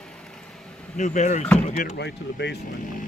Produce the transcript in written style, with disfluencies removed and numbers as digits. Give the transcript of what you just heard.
New batteries, it'll get it right to the baseline.